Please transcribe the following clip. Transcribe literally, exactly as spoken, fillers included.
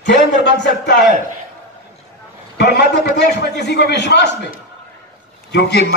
केंद्र बन सकता है, पर मध्य प्रदेश में किसी को विश्वास नहीं, क्योंकि।